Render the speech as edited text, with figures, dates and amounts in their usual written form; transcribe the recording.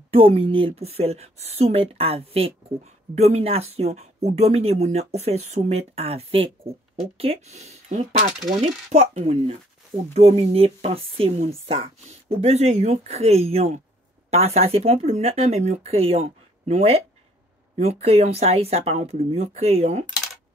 Domine l pou fè l soumèt avèk ou. Dominasyon, ou domine moun nan, ou fè l soumèt avèk ou. Ok? Yon patwon, nenpòt moun nan. Ou domine panse moun sa. Ou bezwen yon kreyon. Pa sa, se pa yon plim nan, menm yon kreyon. Nou wè? Yon kreyon sa ye, sa pa yon plim. Yon kreyon.